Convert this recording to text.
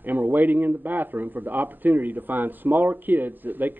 and were waiting in the bathroom for the opportunity to find smaller kids that they